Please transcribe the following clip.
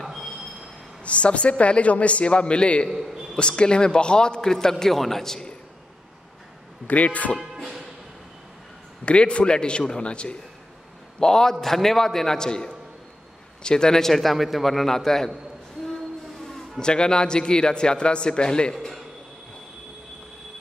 सबसे पहले जो हमें सेवा मिले उसके लिए हमें बहुत कृतज्ञ होना चाहिए, ग्रेटफुल एटीट्यूड होना चाहिए, बहुत धन्यवाद देना चाहिए। चैतन्य चरितामृत में वर्णन आता है, जगन्नाथ जी की रथ यात्रा से पहले।